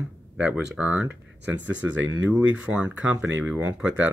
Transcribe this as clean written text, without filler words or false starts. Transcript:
That was earned. Since this is a newly formed company, we won't put that